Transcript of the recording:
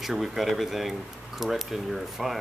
Sure we've got everything correct in your file.